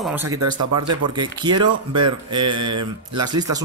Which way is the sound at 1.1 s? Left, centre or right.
Centre.